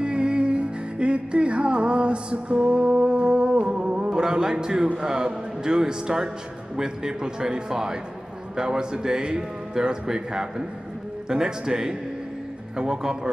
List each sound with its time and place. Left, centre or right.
0.0 s music: right
5.0 s a man's voice: centre